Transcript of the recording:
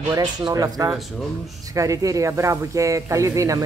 Μπορέσουν όλα αυτά. Συγχαρητήρια σε όλους. Συγχαρητήρια, μπράβο και καλή δύναμη.